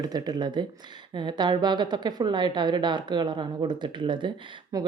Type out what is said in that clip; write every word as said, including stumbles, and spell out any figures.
എടുത്തിട്ടുള്ളത്. താഴ്ഭാഗത്തൊക്കെ ഫുള്ളായിട്ട് ആ ഒരു ഡാർക്ക് കളറാണ് കൊടുത്തിട്ടുള്ളത്. മുകൾ.